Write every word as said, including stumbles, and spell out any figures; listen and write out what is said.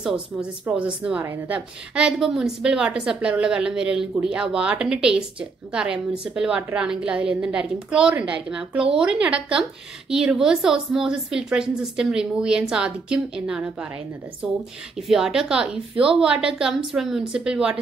Osmosis process എന്ന് പറയുന്നത്. അതായത് ഇപ്പോൾ municipal water supply ഉള്ള വെള്ളം വരികയാണെങ്കിൽ കൂടി ആ വാട്ടറിന്റെ ടേസ്റ്റ് നമുക്കറിയാം. മുനിസിപ്പൽ വാട്ടർ ആണെങ്കിൽ അതിൽ എന്തുണ്ടായിരിക്കും? ക്ലോറിൻ ഉണ്ടായിരിക്കും. ആ ക്ലോറിൻ അടക്കം ഈ reverse osmosis filtration system remove ചെയ്യാൻ സാധിക്കും എന്നാണ് പറയുന്നത്. So if you water if your water comes from municipal water.